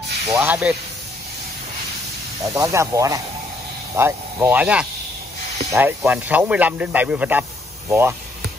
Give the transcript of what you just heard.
Vỏ hai bên. Đấy, các bác nha, vỏ này. Đấy, vỏ nha. Đấy, còn 65 đến 70% vỏ.